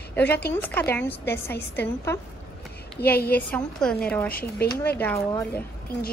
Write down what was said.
Eu já tenho uns cadernos dessa estampa. E aí, esse é um planner, eu achei bem legal, olha. Tem de